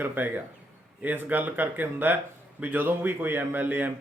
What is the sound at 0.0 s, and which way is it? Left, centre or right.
Speech, right.